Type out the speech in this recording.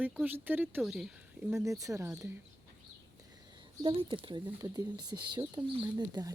Велику ж територію, і мене це радує. Давайте пройдемо, подивимося, що там у мене далі.